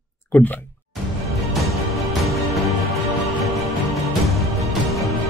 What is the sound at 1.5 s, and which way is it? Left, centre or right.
Music, centre.